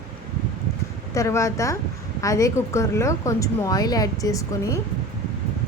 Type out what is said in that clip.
తర్వాత అదే కుక్కర్లో కొంచెం ఆయిల్ యాడ్ చేసుకొని.